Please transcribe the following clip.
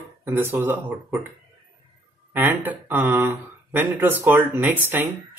And this was the output. And when it was called next time,